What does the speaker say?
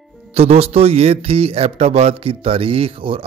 तो दोस्तों, ये थी एबटाबाद की तारीख़ और।